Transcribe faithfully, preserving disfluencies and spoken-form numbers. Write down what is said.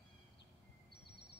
(no speech)